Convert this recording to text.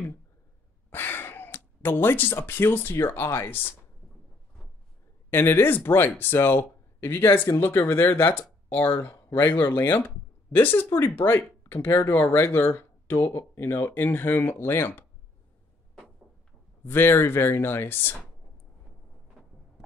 The light just appeals to your eyes. And it is bright. So if you guys can look over there, that's our regular lamp. This is pretty bright compared to our regular, in-home lamp. Very, very nice.